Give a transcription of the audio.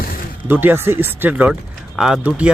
দুটি আছে straight rod আর দুটি।